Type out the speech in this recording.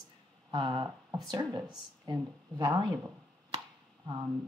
of service and valuable.